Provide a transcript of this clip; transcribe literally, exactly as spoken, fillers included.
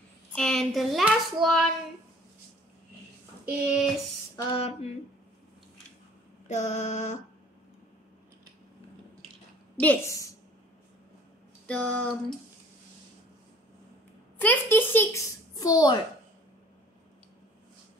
And the last one is um the this the fifty-six Ford.